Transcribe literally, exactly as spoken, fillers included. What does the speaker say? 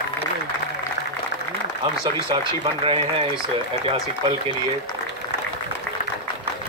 हम सभी साक्षी बन रहे हैं इस ऐतिहासिक पल के लिए।